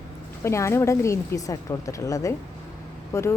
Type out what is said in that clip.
അപ്പോൾ ഞാനിവിടെ ഗ്രീൻ പീസാണ് ഇട്ട് കൊടുത്തിട്ടുള്ളത്. ഒരു